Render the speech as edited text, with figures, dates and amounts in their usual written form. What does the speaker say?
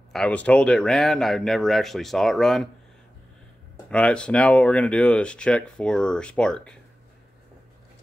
I was told it ran. I never actually saw it run. All right, so now what we're gonna do is check for spark.